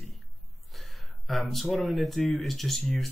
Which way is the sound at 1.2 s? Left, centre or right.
Centre.